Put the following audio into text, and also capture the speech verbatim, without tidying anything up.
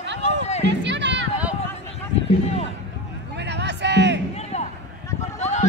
¡Presiona! ¡Sube la base!